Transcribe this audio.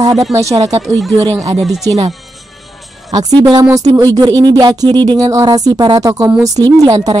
Terhadap masyarakat Uighur yang ada di Cina. Aksi bela Muslim Uighur ini diakhiri dengan orasi para tokoh Muslim, di antara.